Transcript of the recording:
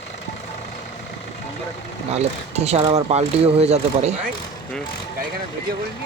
নাহলে থেসার আবার পাল্টিও হয়ে যেতে পারে।